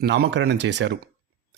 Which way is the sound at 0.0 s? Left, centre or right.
Right.